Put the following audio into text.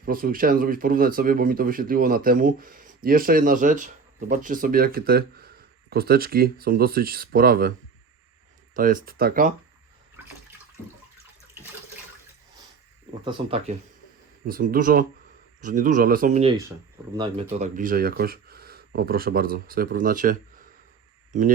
Po prostu chciałem zrobić, porównać sobie, bo mi to wyświetliło na temu. I jeszcze jedna rzecz. Zobaczcie sobie, jakie te kosteczki są dosyć sporawe. Ta jest taka. A te są takie. One są dużo, może nie dużo, ale są mniejsze. Porównajmy to tak bliżej jakoś. O, proszę bardzo, sobie porównacie.